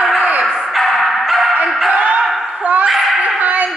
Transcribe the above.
Reeves. And don't cross behind.